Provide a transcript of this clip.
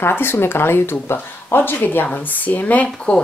Bentornati sul mio canale YouTube. Oggi vediamo insieme come